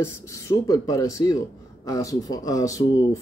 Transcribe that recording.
Es súper parecido a su.